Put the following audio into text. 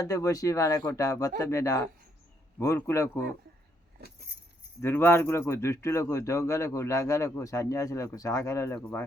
పోసి మనకుంటా మొత్తం మీద మూర్ఖులకు, దుర్మార్గులకు, దుష్టులకు, దొంగలకు, లంగలకు, సన్యాసులకు, సాకలకు.